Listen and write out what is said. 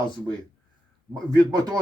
Назви. Від Дмитро.